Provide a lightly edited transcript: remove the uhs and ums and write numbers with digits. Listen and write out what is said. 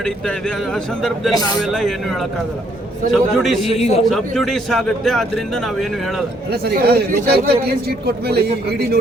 ನಡೀತಾ ಇದೆ. ಆ ಸಂದರ್ಭದಲ್ಲಿ ನಾವೆಲ್ಲ ಏನು ಹೇಳಕ್ಕಾಗಲ್ಲ. ಸಬ್ಜುಡೀಸ್ ಆಗುತ್ತೆ, ಆದ್ರಿಂದ ನಾವೇನು ಹೇಳಲ್ಲ. ಅಲ್ಲ ಸರ್, ಈಗ ಲೋಕಾಯುಕ್ತ ಕ್ಲೀನ್ ಚೀಟ್ ಕೊಟ್ಟ ಮೇಲೆ ಈ ಇಡಿ.